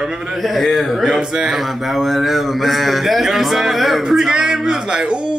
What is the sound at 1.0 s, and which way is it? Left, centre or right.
A man's voice, centre.